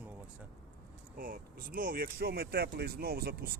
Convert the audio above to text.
От. Знов, якщо ми теплий знов запускаємо.